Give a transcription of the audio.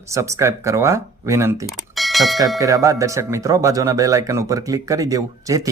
Subscribe કરવા વિનંતી. Subscribe કર્યા બાદ દર્શક મિત્રો, બાજુના બેલ આઇકન ઉપર ક્લિક કરી દેવું, જેથી